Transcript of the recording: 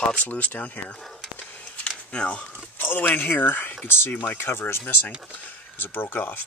Pops loose down here. Now, all the way in here, you can see my cover is missing because it broke off.